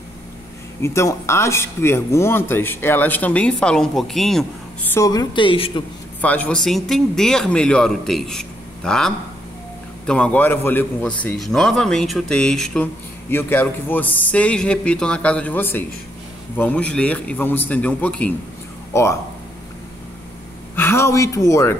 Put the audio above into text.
Então, as perguntas, elas também falam um pouquinho sobre o texto, faz você entender melhor o texto, tá? Então, agora eu vou ler com vocês novamente o texto e eu quero que vocês repitam na casa de vocês. Vamos ler e vamos entender um pouquinho. Ó, how it works.